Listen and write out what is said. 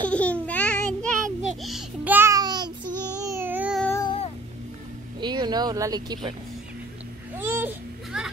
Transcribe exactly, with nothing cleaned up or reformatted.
You know, Lali keeper.